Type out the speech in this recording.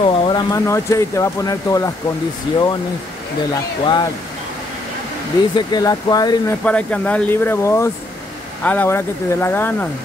Ahora más noche y te va a poner todas las condiciones de la cuadri. Dice que la cuadri no es para que andar libre vos a la hora que te dé la gana.